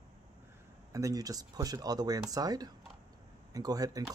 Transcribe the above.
And then you just push it all the way inside and go ahead and